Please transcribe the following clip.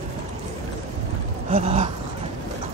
はあ。